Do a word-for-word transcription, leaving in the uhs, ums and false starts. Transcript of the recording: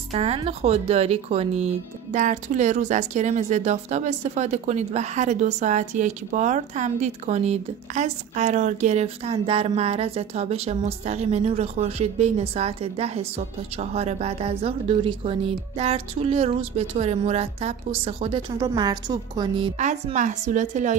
خودداری کنید. در طول روز از کرم ضد آفتاب استفاده کنید و هر دو ساعت یک بار تمدید کنید. از قرار گرفتن در معرض تابش مستقیم نور خورشید بین ساعت ده صبح تا چهار بعد از ظهر دوری کنید. در طول روز به طور مرتب پوست خودتون رو مرطوب کنید. از محصولات لایه.